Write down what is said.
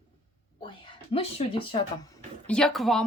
Ой. Ну що, дівчата, як вам?